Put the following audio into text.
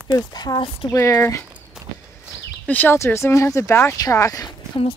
Goes past where the shelter is, so I'm gonna have to backtrack almost.